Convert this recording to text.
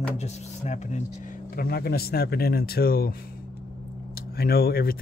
And then just snap it in. But I'm not going to snap it in until I know everything.